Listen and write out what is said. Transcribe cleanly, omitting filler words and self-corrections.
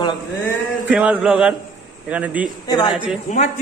Famous blogger এখানে আছে।